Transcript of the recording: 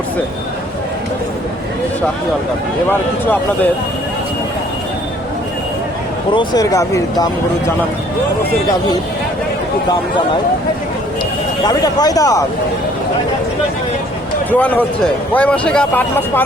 করছে শাহিওয়াল গাভী। এবার কিছু আপনাদের ক্রোসের গাভীর দাম গরু জানান। ক্রোসের গাভীর একটু দাম জানাই। গাভীটা কয় দাম? জোয়ান হচ্ছে। কয় মাসে গা? 8 মাস পার।